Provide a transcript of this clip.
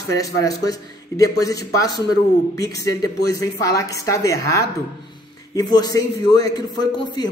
Oferece várias coisas, e depois ele te passa o número Pix, ele depois vem falar que estava errado, e você enviou e aquilo foi confirmado.